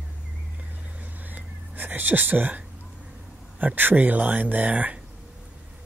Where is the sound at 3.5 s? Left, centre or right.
Right.